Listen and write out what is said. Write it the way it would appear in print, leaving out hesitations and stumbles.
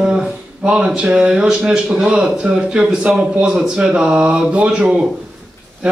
Valen će još nešto dodat, htio bi samo pozvat sve da dođu.